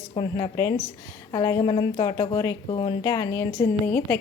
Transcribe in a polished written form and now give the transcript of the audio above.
చేసుకుంటున్నా ఫ్రెండ్స్. అలాగే మనం తోటకూర ఎక్కువ ఉంటే ఆనియన్స్ని.